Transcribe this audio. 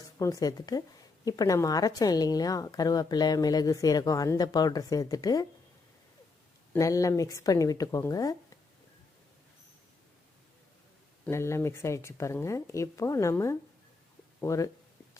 Spoon சேர்த்துட்டு இப்போ நம்ம அரைச்சோம் இல்லைங்களா கருவேப்பிலை, மிளகு, சீரகம், அந்த பவுடர் சேர்த்துட்டு நல்லா மிக்ஸ் பண்ணி விட்டுக்கோங்க. நல்லா மிக்ஸ் ஆகிடுச்சு பாருங்கள். இப்போது நம்ம ஒரு